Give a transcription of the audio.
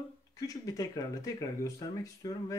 Küçük bir tekrarla tekrar göstermek istiyorum ve